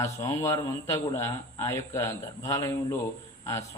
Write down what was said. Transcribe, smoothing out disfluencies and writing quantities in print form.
ఆ సోమవారం అంతా కూడా ఆ యొక్క గర్భాలయంలో ఆ.